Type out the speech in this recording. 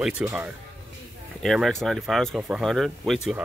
Way too high. Air Max 95 is going for 100. Way too high.